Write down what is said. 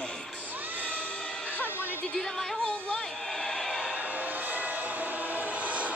Eggs. I wanted to do that my whole life.